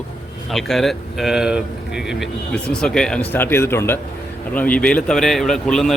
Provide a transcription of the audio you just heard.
ആൾക്കാർ ബിസിനസ്സൊക്കെ അങ്ങ് സ്റ്റാർട്ട് ചെയ്തിട്ടുണ്ട്. കാരണം ഈ വെയിലത്ത് അവരെ ഇവിടെ കൊള്ളുന്ന.